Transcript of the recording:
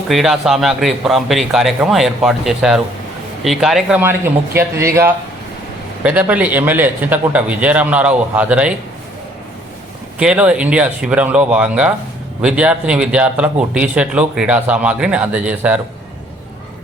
క్రీడా సామాగ్రి పంపిణీ కార్యక్రమం ఏర్పాటు చేశారు. ఈ కార్యక్రమానికి ముఖ్య అతిథిగా పెద్దపల్లి ఎమ్మెల్యే చింతకుంట విజయరమణారావు హాజరై ఖేలో ఇండియా శిబిరంలో భాగంగా విద్యార్థిని విద్యార్థులకు టీషర్ట్లు, క్రీడా సామాగ్రిని అందజేశారు.